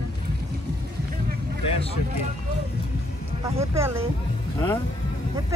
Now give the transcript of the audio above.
Teste aqui. Pra repeler. Hã?